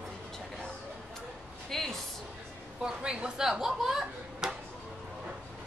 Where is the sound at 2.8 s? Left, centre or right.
Centre.